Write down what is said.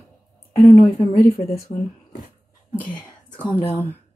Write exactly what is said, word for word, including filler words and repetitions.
I don't know if I'm ready for this one. Okay, let's calm down.